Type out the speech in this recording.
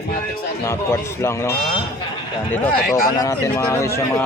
Na quartz lang, no. Yan, dito, tutukan na natin mga guys yung mga